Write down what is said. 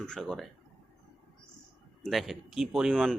করে। দেখেন কি পরিমাণ।